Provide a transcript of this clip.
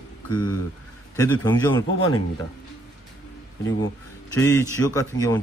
그 대두 병정을 뽑아냅니다. 그리고 저희 지역 같은 경우는.